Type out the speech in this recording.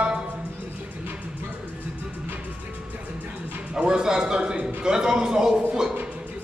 I wear a size 13. So that's almost a whole foot.